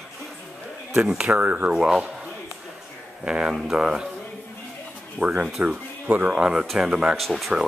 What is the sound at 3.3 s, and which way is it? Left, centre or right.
Speech, centre.